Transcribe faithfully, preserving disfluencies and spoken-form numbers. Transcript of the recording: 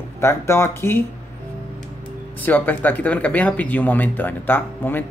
tá? Então aqui, se eu apertar aqui, tá vendo que é bem rapidinho, momentâneo, tá?